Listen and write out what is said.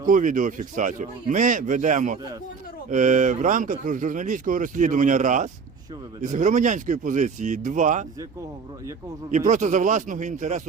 Яку відеофіксацію? Ми ведемо в рамках журналістського розслідування раз, Що ви ведете? з громадянської позиції два, З якого і просто за власного інтересу.